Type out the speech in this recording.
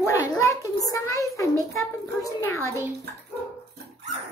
What I lack in size, I make up in personality.